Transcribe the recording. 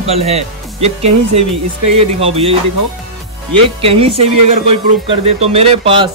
कल है। ये कहीं से भी, इसका ये दिखाओ भैया, ये दिखाओ, ये कहीं से भी अगर कोई प्रूफ कर दे तो मेरे पास।